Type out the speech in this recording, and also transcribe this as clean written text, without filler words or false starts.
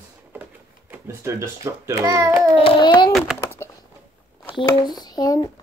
Mr. Destructo. And here's him.